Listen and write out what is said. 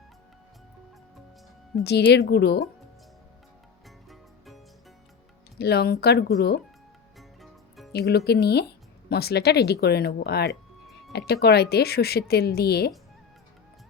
জিরের গুঁড়ো, লঙ্কার গুঁড়ো, এগুলোকে নিয়ে মশলাটা রেডি করে নেব। আর একটা কড়াইতে সর্ষের তেল দিয়ে।